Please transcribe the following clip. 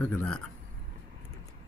Look at that.